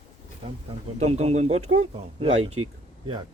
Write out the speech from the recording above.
Tam głęboko. Tą głęboczką? Tą. Lajcik. Jak?